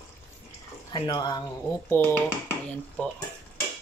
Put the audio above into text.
Ano ang upo. Ayan po.